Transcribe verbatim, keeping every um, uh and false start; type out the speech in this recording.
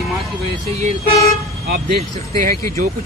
की वजह से ये आप देख सकते हैं कि जो कुछ।